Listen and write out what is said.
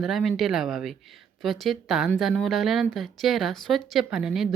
15 मिनिटे लावावे. त्वचेत ताण जाणवू लागल्यानंतर चेहरा स्वच्छ पाण्याने.